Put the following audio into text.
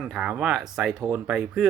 ถามว่าใส่โทนไปเพื่อ